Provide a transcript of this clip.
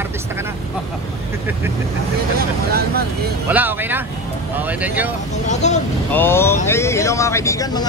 Artista ka na. Wala, okay na? Okay, thank you. Okay, hello mga kaibigan, mga